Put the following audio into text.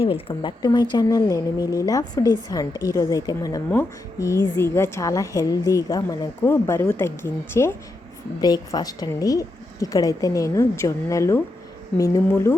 Welcome back to my channel. నేను మీ లీలా foodies hunt. ఈరోజైతే మనము ఈజీగా చాలా హెల్తీగా మనకు బరువు తగ్గించే బ్రేక్ఫాస్ట్ అండి. ఇక్కడైతే నేను జొన్నలు, మినుములు,